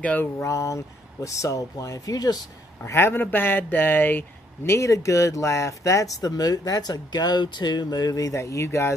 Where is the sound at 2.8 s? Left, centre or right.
Left.